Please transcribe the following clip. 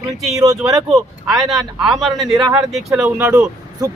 నుంచి ఈ రోజు వరకు ఆయన ఆమరణ నిరాహార దీక్షలో ఉన్నాడు.